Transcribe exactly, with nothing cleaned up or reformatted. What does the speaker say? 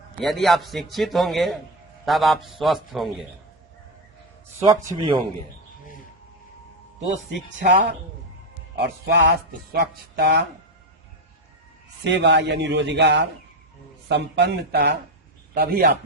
यदि आप शिक्षित होंगे तब आप स्वस्थ होंगे, स्वच्छ भी होंगे। तो शिक्षा और स्वास्थ्य, स्वच्छता, सेवा यानी रोजगार, संपन्नता, तभी आप।